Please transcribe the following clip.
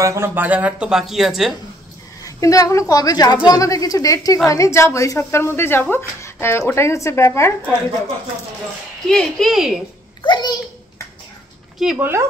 এখনো বাজার হাট তো বাকি আছে, কিন্তু এখনো কবে যাবো আমাদের কিছু ডেট ঠিক হয়নি। যাবো এই সপ্তাহের মধ্যে যাবো, ওটাই হচ্ছে ব্যাপার। কবে যাবো? কি কি কি বলো?